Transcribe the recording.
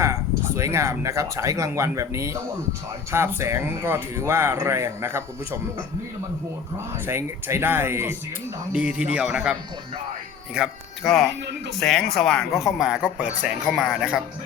สวยงามนะครับฉายกลางวันแบบนี้ ภาพแสงก็ถือว่าแรงนะครับคุณผู้ชม แสงใช้ได้ ดีทีเดียวนะครับ นี่ครับก็แสงสว่างก็เข้ามาก็เปิดแสงเข้ามานะครับ